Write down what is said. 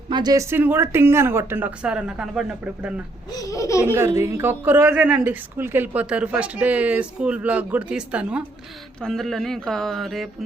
మా జెస్సీని కూడా టింగ్ అని కొట్టండి ఒకసారి అన్న కనబడినప్పుడు ఎప్పుడన్నా టింగర్ది. ఇంకా ఒక్క రోజేనండి స్కూల్కి వెళ్ళిపోతారు. First day school blog కూడా తీస్తాను తొందరలోనే. ఇంకా రేపు.